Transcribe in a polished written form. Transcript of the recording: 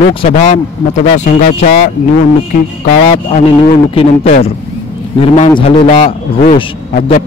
लोकसभा मतदारसंघाच्या निवडणुकी काळात आणि निवडणुकीनंतर निर्माण झालेला रोष अद्याप.